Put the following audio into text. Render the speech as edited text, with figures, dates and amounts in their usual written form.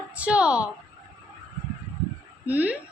চ। হুম।